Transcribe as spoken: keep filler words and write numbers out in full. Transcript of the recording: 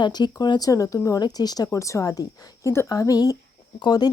ঠিক করার জন্য তুমি অনেক চেষ্টা করছো আদি, কিন্তু আমি কদিন।